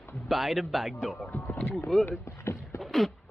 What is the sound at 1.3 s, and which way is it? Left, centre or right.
Speech, left.